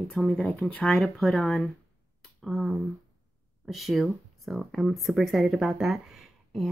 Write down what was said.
They told me that I can try to put on a shoe, so I'm super excited about that.